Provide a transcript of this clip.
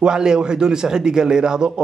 Waxaa leeyahay waxay doonaysaa xidiga la yidhaahdo.